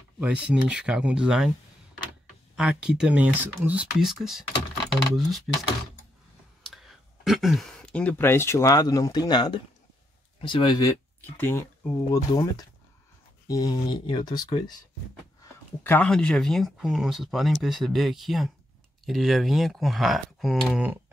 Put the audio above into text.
vai se identificar com o design. Aqui também são os piscas, ambos os piscas. Indo para este lado não tem nada. Você vai ver que tem o odômetro e outras coisas. O carro ele já vinha com, vocês podem perceber aqui, ó, ele já vinha com